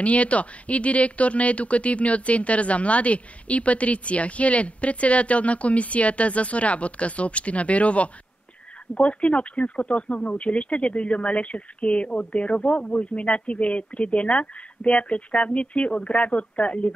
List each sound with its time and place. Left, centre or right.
0.0 s speech: left